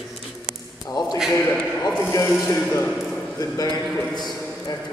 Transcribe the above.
I often go to the banquets after.